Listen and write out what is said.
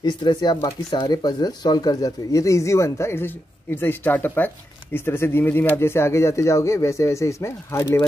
इस तरह से आप बाकी सारे पजल सॉल्व कर जाते हो। ये तो ईजी वन था, it's a startup pack. इस तरह से धीमे धीमे आप जैसे आगे जाते जाओगे वैसे वैसे इसमें हार्ड लेवल।